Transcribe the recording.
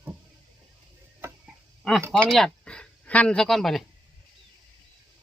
อ่ะขออนุญาต หั่นซะก่อนบ่เนี่ย